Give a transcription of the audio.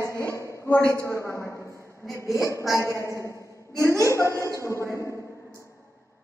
છે ઘોડી ચોરવા માટે અને 2 વાગ્યા છે. બિલ્લી પરી જોબન.